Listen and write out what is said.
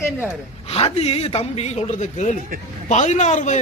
அது தம்பி சொல்றத கேளு. 16 வயது.